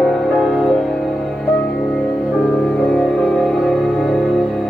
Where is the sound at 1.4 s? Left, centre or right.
Left.